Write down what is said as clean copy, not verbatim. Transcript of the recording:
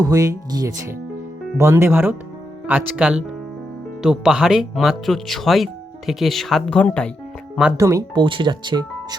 হয়ে গিয়েছে। বন্দে ভারত আজকাল তো পাহাড়ে মাত্র 6 থেকে 7 ঘন্টায় মাধ্যমেই পৌঁছে যাচ্ছে।